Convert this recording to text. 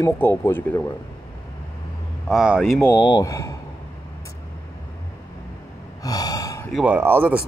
이모 거 보여줄게, 잠깐만. 아, 이모. 하, 이거 봐. I was at the